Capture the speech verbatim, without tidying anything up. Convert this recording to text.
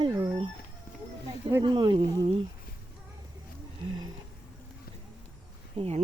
Hello. Good morning. Ayan.